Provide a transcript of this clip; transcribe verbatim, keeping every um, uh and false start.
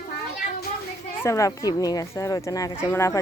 สำหรับคลิปนี้ก็สโรจนาก็จะมาลา